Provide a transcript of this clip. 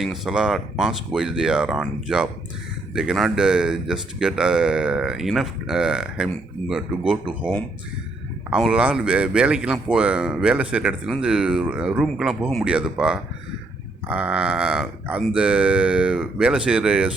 Salah at mosque while they are on job. They cannot just get enough time to go to home. அவங்களால் வேலைக்கெல்லாம் வேலை செய்கிற இடத்துலேருந்து ரூமுக்கெல்லாம் போக முடியாதுப்பா. அந்த வேலை செய்கிற.